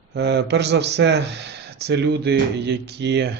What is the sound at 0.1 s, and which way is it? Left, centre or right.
Speech, right.